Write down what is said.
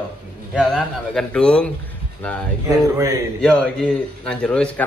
Ya kan, ambek Kentung. Nah, iku yo iki nang jero sekarang.